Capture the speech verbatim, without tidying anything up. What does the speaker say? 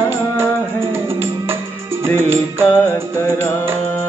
है दिल का तराना।